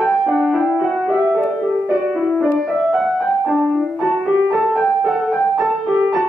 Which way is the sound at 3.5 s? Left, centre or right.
Centre.